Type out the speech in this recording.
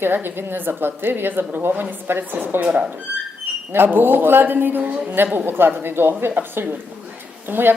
Раді він не заплатив, є заборгованість перед сільською радою. Не було А був угоди. укладений договір? Не був укладений договір, абсолютно. Тому я